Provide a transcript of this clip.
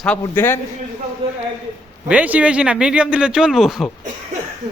Support দেন, বেশি বেশি না, মিডিয়াম দিলে চলবো।